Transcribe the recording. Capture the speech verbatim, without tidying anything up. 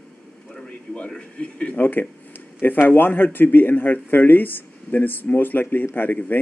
Whatever age you want her to be. Okay. If I want her to be in her thirties, then it's most likely hepatic vein.